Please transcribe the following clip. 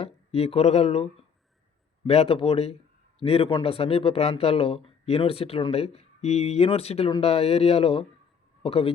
ఈ కురగల్లు, బేతపూడి, నీరుకొండ సమీప ప్రాంతాల్లో యూనివర్సిటీలు ఉన్నాయి. ఈ యూనివర్సిటీలు ఉన్న ఏరియాలో ఒక.